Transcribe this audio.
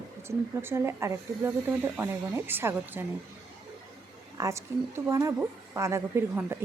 Kitchen blog চ্যানেলে আরেকটি ব্লগে তোমাদের অনেক অনেক স্বাগত জানাই। আজ কিন্তু বানাবো বাঁধাকপির ঘন্ট।